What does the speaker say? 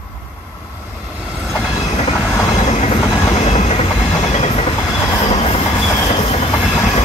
(no speech)